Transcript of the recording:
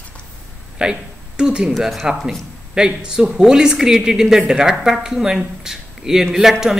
Right? Two things are happening, right? So hole is created in the Dirac vacuum and an electron